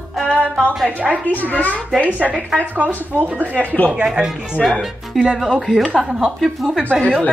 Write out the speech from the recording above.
Maaltijdje uitkiezen. Dus deze heb ik uitgekozen. Volgende gerechtje mag jij uitkiezen. Jullie hebben ook heel graag een hapje proeven. Ik ben heel